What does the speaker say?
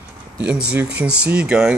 As you can see, guys,